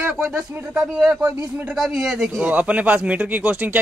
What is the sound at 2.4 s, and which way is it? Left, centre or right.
Speech, centre.